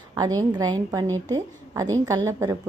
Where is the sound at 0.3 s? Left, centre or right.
Centre.